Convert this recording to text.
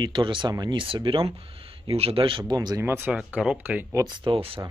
И то же самое низ соберем. И уже дальше будем заниматься коробкой от стелса.